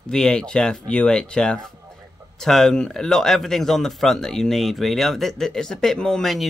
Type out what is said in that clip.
VHF, UHF, tone, a lot, everything's on the front that you need really. It's a bit more menu.